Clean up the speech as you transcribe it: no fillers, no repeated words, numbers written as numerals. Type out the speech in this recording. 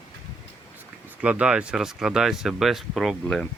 Складається, розкладається без проблем.